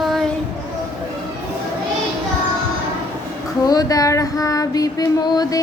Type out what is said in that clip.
খোদার হাবিব মোদের।